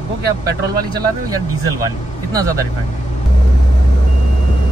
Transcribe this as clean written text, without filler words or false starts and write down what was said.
कि आप पेट्रोल वाली चला रहे हो या डीजल वाली, इतना ज़्यादा डिफरेंट है।